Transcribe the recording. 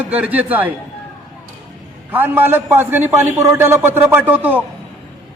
गरजेचं आहे. खान मालक पाचगणी पाणी पुरवठ्याला पत्र पाठवतो.